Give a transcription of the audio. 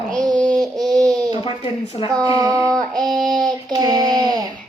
เอเอ ต่อไปเป็นสระ ก แอ เอแก